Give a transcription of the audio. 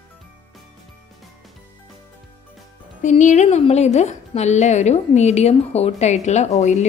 പിന്നീട് നമ്മളിത് നല്ല ഒരു മീഡിയം ഹോട്ടായിട്ടുള്ള ഓയിലിൽ.